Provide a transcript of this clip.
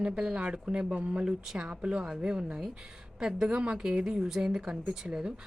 చిన్నపిల్లలు ఆడుకునే బొమ్మలు, చేపలు అవే ఉన్నాయి. పెద్దగా మాకు ఏది యూజ్ అయింది కనిపించలేదు.